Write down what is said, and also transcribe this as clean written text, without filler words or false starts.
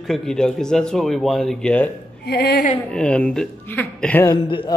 Cookie dough, because that's what we wanted to get. And.